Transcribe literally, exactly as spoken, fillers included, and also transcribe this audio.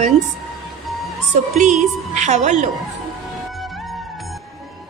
So please have a look.